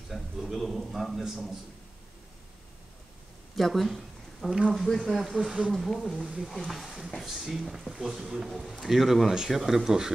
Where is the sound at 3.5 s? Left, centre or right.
Centre.